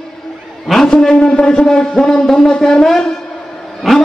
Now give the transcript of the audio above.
Ashulia union পরিষদের স্বনামধন্য chairman.